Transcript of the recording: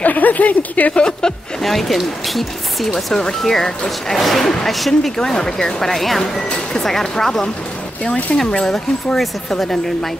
Thank you. Now you can peep, see what's over here, which I shouldn't be going over here, but I am, because I got a problem. The only thing I'm really looking for is a philodendron.